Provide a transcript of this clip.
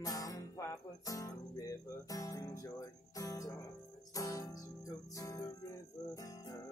Mom and Papa to the river. Bring Jordy, it's fun to go to the river.